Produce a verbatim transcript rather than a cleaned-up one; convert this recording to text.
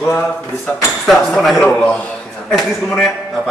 Gua bisa. Stop, gue nanya lo. Eh, serius gue mau nanya. Apa?